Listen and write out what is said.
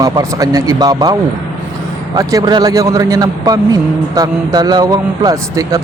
Mga par, sa kanyang ibabaw. At syempre lalagyan ko na rin yan ng pamintang dalawang plastic at